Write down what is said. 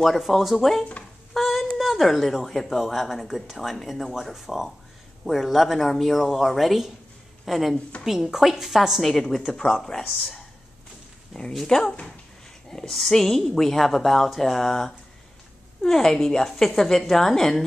Waterfalls away, another little hippo having a good time in the waterfall. We're loving our mural already and then being quite fascinated with the progress. There you go. See, we have about maybe a fifth of it done, and